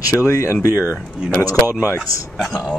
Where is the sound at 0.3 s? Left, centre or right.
Left.